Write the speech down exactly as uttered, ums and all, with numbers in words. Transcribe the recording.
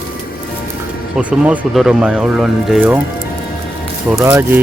코스모스 도로마에 올랐는데요. 도라지.